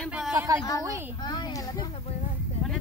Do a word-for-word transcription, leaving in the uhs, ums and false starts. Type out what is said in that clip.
Saca el dui.